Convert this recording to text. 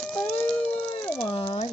Ay,